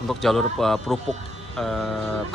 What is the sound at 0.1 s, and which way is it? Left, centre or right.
Speech, centre.